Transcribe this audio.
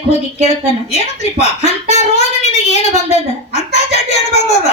ಹೋಗಿ ಕೇಳ್ತಾನ. ಏನಂತ್ರಿಪ್ಪ? ಅಂತ ರೋಗ ನಿನಗೆ ಏನು ಬಂದದ? ಅಂತ ಚಡ್ಡಿ ಏನು ಬಂದದ?